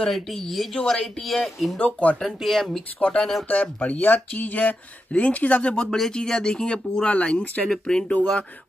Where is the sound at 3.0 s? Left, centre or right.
Centre.